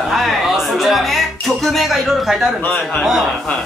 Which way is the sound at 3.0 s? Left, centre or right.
Centre.